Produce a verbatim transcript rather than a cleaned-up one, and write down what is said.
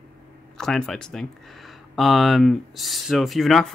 Clan fight's a thing. Um, so if you've not